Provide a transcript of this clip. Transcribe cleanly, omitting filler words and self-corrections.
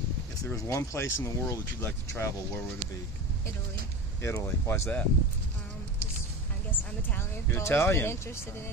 If there was one place in the world that you'd like to travel, where would it be? Italy. Italy. Why's that? I guess I'm Italian. You're Italian. Been interested in